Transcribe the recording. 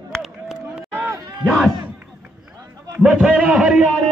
Yes, Mathura Haryana.